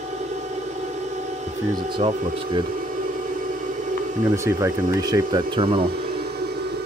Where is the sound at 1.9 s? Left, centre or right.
Centre.